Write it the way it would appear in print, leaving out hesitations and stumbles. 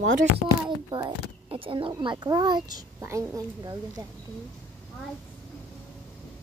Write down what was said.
Water slide, but it's in my garage. But I ain't gonna go get that thing. Bye.